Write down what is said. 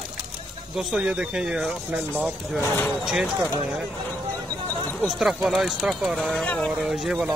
दोस्तों ये देखें, ये अपने लॉफ्ट जो है वो चेंज कर रहे हैं, उस तरफ वाला इस तरफ आ रहा है और ये वाला।